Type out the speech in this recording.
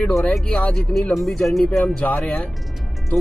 हो रहा है कि आज इतनी लंबी जर्नी पे हम जा रहे हैं। तो।